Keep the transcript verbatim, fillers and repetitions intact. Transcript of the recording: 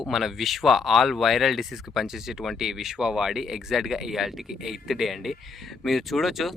మన విశ్వ all viral డిసీజ్కి పనిచేసేటువంటి విశ్వ వాడి ఎగ్జాక్ట్గా ఇయాల్టికి ఎయిత్ డే అండి. మీరు చూడొచ్చు.